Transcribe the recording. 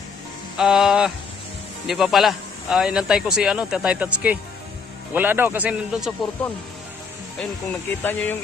Ah, di pa pala. Inantay ko si ano, Tatay Tatsuki. Wala daw kasi nandun sa Porton. Ayun, kung nakita nyo yung